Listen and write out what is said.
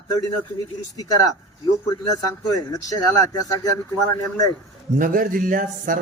तातडीनं तुम्ही दुरुस्ती करा. लोकप्रतिनिधींना सांगतोय, लक्ष घाला, त्यासाठी आम्ही तुम्हाला नेमलंय. नगर जिल्ह्यात.